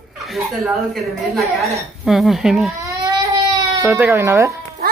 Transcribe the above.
De este lado que le ves la cara. Imagina. Espérate, cabina, a ver.